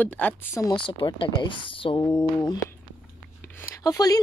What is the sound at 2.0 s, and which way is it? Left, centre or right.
Mantra, left.